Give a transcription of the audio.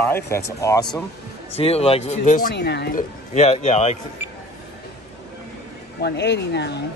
That's awesome. See, like this. 229. Yeah, like 189.